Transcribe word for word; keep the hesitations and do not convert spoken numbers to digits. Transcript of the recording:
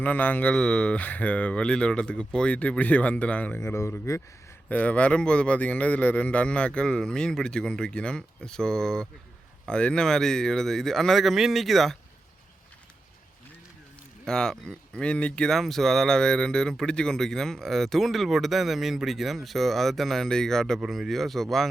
நாங்கள் வெளியில் ஒரு இடத்துக்கு போயிட்டு இப்படியே வந்து நாங்கள் எங்களோட ஊருக்கு அஹ் வரும்போது பார்த்தீங்கன்னா இதில் ரெண்டு அண்ணாக்கள் மீன் பிடிச்சு கொண்டிருக்கணும். ஸோ அது என்ன மாதிரி எழுது இது அண்ணா, அதுக்கு மீன் நிற்கிதா? ஆ, மீன் நிற்கிதாம். ஸோ அதால் ரெண்டு பேரும் பிடிச்சு கொண்டிருக்கணும். அஹ் தூண்டில் போட்டு தான் இந்த மீன் பிடிக்கணும். ஸோ அதைத்தான் நான் இன்றைக்கு காட்ட போகிற வீடியோ. ஸோ வாங்க.